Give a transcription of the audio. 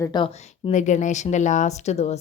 കേട്ടോ. ഇന്ന് ഗണേശന്റെ ലാസ്റ്റ് ദിവസം.